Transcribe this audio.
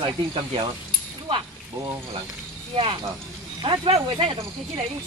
内顶甘蔗吗？有啊。无人。是啊。啊，这摆有会使就加起来。